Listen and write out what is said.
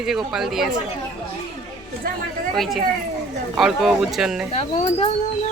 যে গোপাল দিয়েছে, ওই যে অর্কবাবুর জন্যে।